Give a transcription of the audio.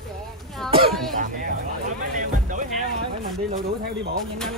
Rồi. Mấy anh em mình đuổi heo thôi. Mấy mình đi lùi đuổi theo đi bộ nhanh nhanh.